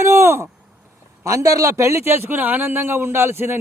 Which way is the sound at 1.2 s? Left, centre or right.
Right.